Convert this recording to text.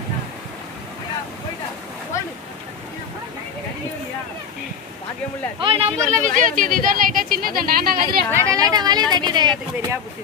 ஓ, நம்ம ஊர்ல விஜய் வச்சுது. இதோ லைட்டா சின்னது. நான்டா கதிரே. லைட்டா லைட்டா வலி தட்டிடு.